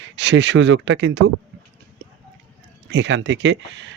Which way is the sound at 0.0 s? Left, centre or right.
Right.